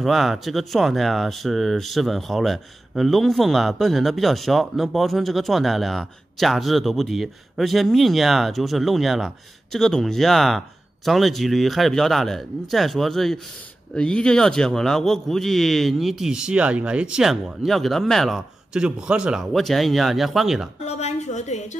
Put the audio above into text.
说啊，这个状态啊是十分好的。龙凤啊本身它比较小，能保存这个状态的啊，价值都不低。而且明年啊就是龙年了，这个东西啊涨的几率还是比较大的。你再说这一定要结婚了，我估计你弟媳啊应该也见过，你要给他卖了，这就不合适了。我建议你啊，你还给他。老板，你说的对，这。